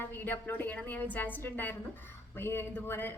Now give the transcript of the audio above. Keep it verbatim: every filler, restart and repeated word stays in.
Video upload ചെയ്യണമെന്ന് ഞാൻ വിചാരിച്ചിട്ടുണ്ടായിരുന്നു. ഇതുപോലെ.